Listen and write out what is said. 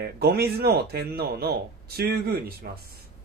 後水尾天皇の中宮にします。